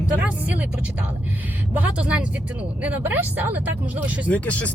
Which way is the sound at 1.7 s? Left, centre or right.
Right.